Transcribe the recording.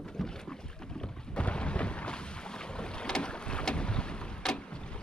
(no speech)